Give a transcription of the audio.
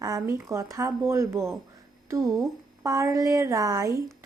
আমি কথা বলবো। Tu parlerai.